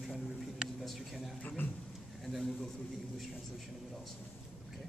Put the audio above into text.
Try to repeat it as best you can after me, and then we'll go through the English translation of it also. Okay?